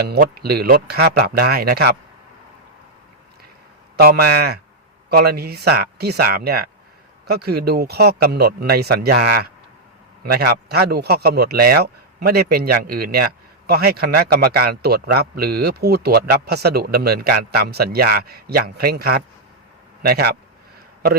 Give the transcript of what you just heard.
งดหรือลดค่าปรับได้นะครับ ต่อมา กรณีที่3เนี่ย ก็คือดูข้อกำหนดในสัญญา นะครับ ถ้าดูข้อกำหนดแล้วไม่ได้เป็นอย่างอื่นเนี่ยก็ให้คณะกรรมการตรวจรับหรือผู้ตรวจรับพัสดุดำเนินการตามสัญญาอย่างเคร่งครัด นะครับ หร